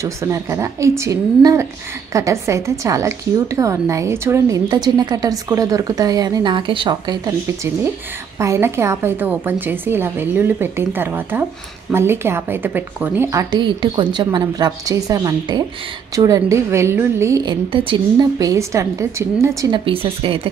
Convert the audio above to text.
చూస్తున్నారు కదా, ఈ చిన్న కటర్స్ అయితే చాలా క్యూట్గా ఉన్నాయి. చూడండి, ఇంత చిన్న కటర్స్ కూడా దొరుకుతాయి అని నాకే షాక్ అయితే అనిపించింది. పైన క్యాప్ అయితే ఓపెన్ చేసి ఇలా వెల్లుల్లి పెట్టిన తర్వాత మళ్ళీ క్యాప్ అయితే పెట్టుకొని అటు ఇటు కొంచెం మనం రబ్ చేసామంటే చూడండి వెల్లుల్లి ఎంత చిన్న పేస్ట్ అంటే చిన్న చిన్న పీసెస్గా అయితే.